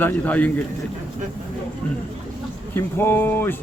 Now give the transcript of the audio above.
다 연결이 되죠. 김포.